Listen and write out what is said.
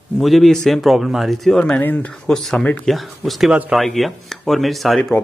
मुझे भी ये सेम प्रॉब्लम आ रही थी और मैंने इनको सबमिट किया, उसके बाद ट्राई किया और मेरी सारी प्रॉब्लम।